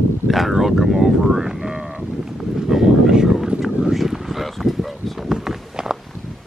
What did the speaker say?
Yeah. Cheryl come over and I wanted to show it to her. She was asking about solar.